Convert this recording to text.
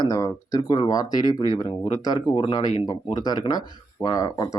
அந்த திருக்குறள் வார்த்தையிலே புரியுது பாருங்க. ஒருத்தாருக்கு ஒரு நாளை இன்பம். ஒருத்தாருக்குன்னா ஒருத்தன்.